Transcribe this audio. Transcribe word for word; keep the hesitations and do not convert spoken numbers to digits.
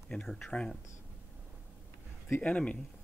in her trance. The enemy.